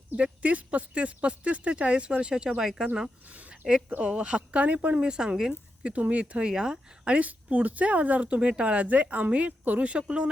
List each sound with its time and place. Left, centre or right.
0.2 s a woman's voice: right
3.2 s speech: right
3.5 s a sound: centre
3.8 s a woman's voice: right
4.9 s speech: centre
5.8 s a woman's voice: right
6.5 s speech: centre
7.0 s a woman's voice: right